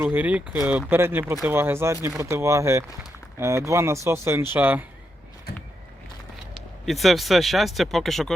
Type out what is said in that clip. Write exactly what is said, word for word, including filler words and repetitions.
Другий рік, е, передні противаги, задні противаги, е, два насоси Н Ш. І це все щастя поки що.